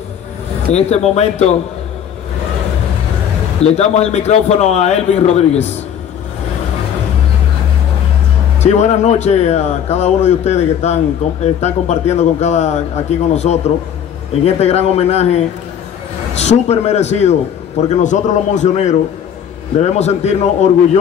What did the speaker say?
En este momento le damos el micrófono a Elvin Rodríguez. Sí, buenas noches a cada uno de ustedes que están compartiendo aquí con nosotros en este gran homenaje súper merecido, porque nosotros los moncioneros debemos sentirnos orgullosos.